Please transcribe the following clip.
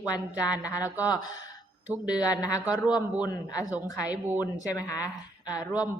วันจันทร์นะคะ แล้วก็ ทุกเดือนนะคะ ก็ร่วมบุญอสงไขยบุญใช่ไหมคะร่วม